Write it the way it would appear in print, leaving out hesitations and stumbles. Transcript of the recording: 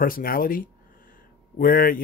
personality, where,